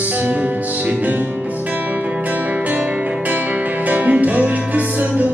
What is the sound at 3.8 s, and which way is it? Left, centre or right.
Music, right.